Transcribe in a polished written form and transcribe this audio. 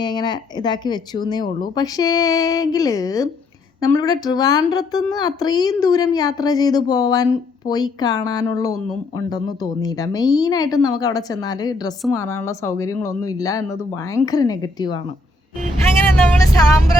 ഇങ്ങനെ ഇതാക്കി വെച്ചു എന്നേ ഉള്ളൂ. പക്ഷേ എങ്കിൽ നമ്മളിവിടെ ട്രിവാൻഡ്രത്തു നിന്ന് അത്രയും ദൂരം യാത്ര ചെയ്ത് പോയി കാണാനുള്ള ഒന്നും ഉണ്ടെന്ന് തോന്നിയില്ല. മെയിനായിട്ടും നമുക്ക് അവിടെ ചെന്നാൽ ഡ്രസ്സ് മാറാനുള്ള സൗകര്യങ്ങളൊന്നും ഇല്ല എന്നത് ഭയങ്കര നെഗറ്റീവാണ്. അങ്ങനെ നമ്മൾ സാമ്പ്ര.